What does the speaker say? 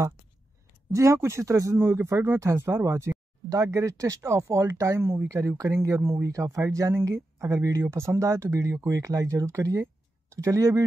जी हाँ, कुछ इस तरह से मूवी के फैक्ट में। Thanks for watching. The greatest of all time movie का रिव्यू करेंगे और मूवी का फैक्ट जानेंगे। अगर वीडियो पसंद आए तो वीडियो को एक लाइक जरूर करिए। तो चलिए।